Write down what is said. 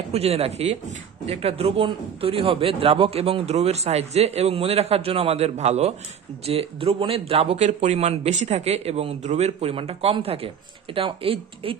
একটু জেনে রাখি যে একটা দ্রবণ তৈরি হবে দ্রাবক এবং দ্রবের সাহায্যে, এবং মনে রাখার জন্য আমাদের ভালো যে দ্রবণে দ্রাবকের পরিমাণ বেশি থাকে এবং দ্রবের পরিমাণটা কম থাকে। এটা এই।